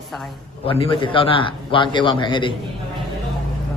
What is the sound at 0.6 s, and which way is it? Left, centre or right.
A man's voice, centre.